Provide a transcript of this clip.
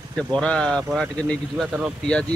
ସେ ବରା ଫରା ଟିକେ ନେଇକି ଯିବା, କାରଣ ପିଆଜି।